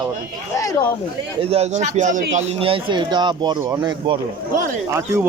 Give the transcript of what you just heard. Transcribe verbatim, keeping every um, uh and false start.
এই যে একজন পেঁয়াজের কালি নিয়ে আইছে, এটা বড়, অনেক বড়, আটিও।